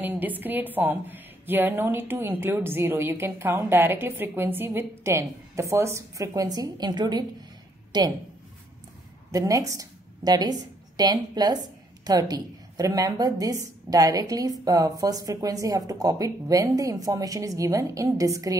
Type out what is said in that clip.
In discrete form, here no need to include 0. You can count directly frequency with 10. The first frequency included 10. The next, that is 10 plus 30. Remember this directly first frequency have to copy it when the information is given in discrete.